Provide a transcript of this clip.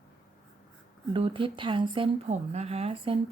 ดูทิศทางเส้นผมนะคะ เส้น